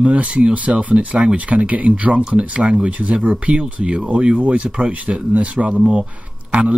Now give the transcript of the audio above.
Immersing yourself in its language, kind of getting drunk on its language, has ever appealed to you, or you've always approached it in this rather more analytical.